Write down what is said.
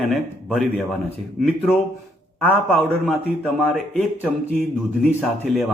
એને ભરી દેવાના છે. મિત્રો, આ પાવડરમાંથી તમારે એક ચમચી દૂધની સાથે લેવા.